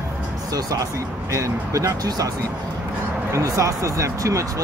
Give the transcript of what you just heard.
So saucy, but not too saucy. And the sauce doesn't have too much.